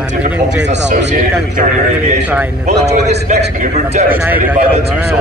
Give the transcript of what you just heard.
Difficulties associated with carrier aviation. We'll enjoy this next maneuver demonstrated by the two.